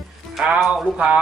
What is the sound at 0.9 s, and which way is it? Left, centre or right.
Speech, centre.